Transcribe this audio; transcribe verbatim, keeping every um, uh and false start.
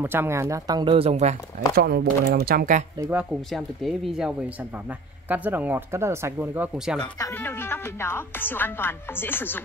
một trăm ngàn nhá, tăng đơ rồng vàng. Đấy, chọn một bộ này là một trăm k. Đây các bác cùng xem thực tế video về sản phẩm này. Cắt rất là ngọt, cắt rất là sạch luôn, các bác cùng xem này. Cạo đến đâu đi tóc đến đó, siêu an toàn, dễ sử dụng.